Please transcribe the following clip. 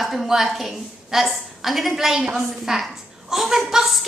I've been working. I'm going to blame it on the fact. Oh, I went busking.